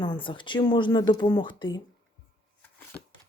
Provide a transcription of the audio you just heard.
Фінансах. Чим можна допомогти?